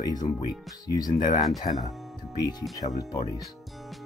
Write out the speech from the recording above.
Even weeks, using their antenna to beat each other's bodies.